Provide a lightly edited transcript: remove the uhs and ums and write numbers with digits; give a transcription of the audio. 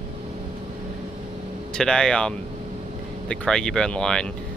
Today, the Craigieburn line